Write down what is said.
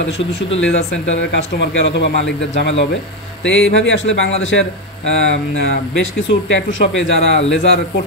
শুধু শুধু লেজার সেন্টারের কাস্টমার কেয়ার অথবা মালিকদের ঝামেলা হবে। তো এইভাবেই আসলে বাংলাদেশের বেশ কিছু ট্যাটু শপে যারা লেজার করতে